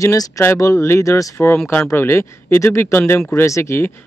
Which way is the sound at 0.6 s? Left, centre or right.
Left.